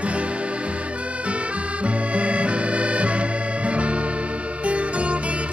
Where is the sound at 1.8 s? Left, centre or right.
Right.